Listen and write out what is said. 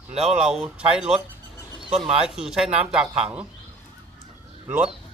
แล้วเราใช้รด ต้นไม้คือใช้น้ำจากถัง รด